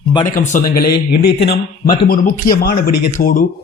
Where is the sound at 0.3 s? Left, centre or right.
Left.